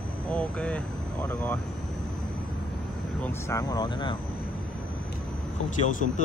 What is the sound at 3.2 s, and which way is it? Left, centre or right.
Speech, centre.